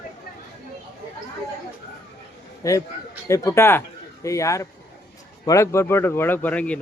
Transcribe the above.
ಏ ಏ ಪುಟ್ಟ, ಏ ಯಾರು ಒಳಗೆ ಬರ್ಬೇಡ್ರಿ, ಒಳಗೆ ಬರಂಗಿಲ್ಲ.